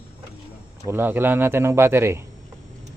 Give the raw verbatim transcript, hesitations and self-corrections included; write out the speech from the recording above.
Wala, kailangan natin ng battery.